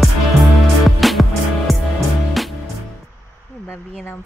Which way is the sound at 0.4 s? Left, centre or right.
Centre.